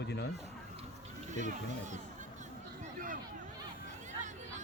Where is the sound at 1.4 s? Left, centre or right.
Right.